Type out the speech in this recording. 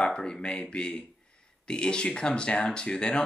Property may be, the issue comes down to they don't